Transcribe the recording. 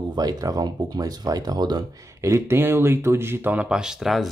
Vai travar um pouco, mas vai tá rodando. Ele tem aí o leitor digital na parte traseira.